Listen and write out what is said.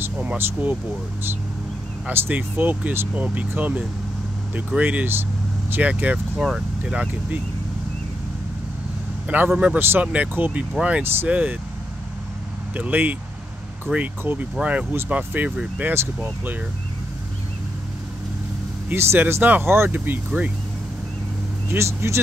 On my scoreboards. I stay focused on becoming the greatest Jack F. Clark that I can be. And I remember something that Kobe Bryant said, the late, great Kobe Bryant, who's my favorite basketball player. He said, it's not hard to be great. You just